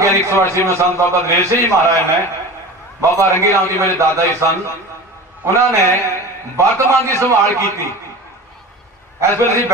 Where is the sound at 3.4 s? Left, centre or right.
Right.